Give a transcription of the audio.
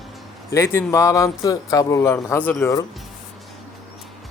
LED'in bağlantı kablolarını hazırlıyorum.